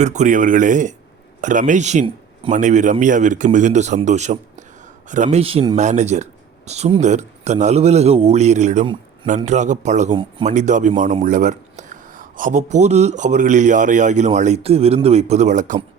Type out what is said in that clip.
அன்பிற்குரியவர்களே, ரமேஷின் மனைவி ரம்யாவிற்கு மிகுந்த சந்தோஷம். ரமேஷின் மேனேஜர் சுந்தர் தன் அலுவலக ஊழியர்களிடம் நன்றாக பழகும் மனிதாபிமானம் உள்ளவர். அவ்வப்போது அவர்களில் யாரையாகிலும் அழைத்து விருந்து வைப்பது வழக்கம்.